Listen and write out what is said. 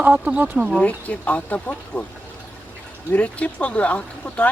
Ahtapot mu bu? Mürekkep, ahtapot bu. Mürekkep balığı, ahtapot.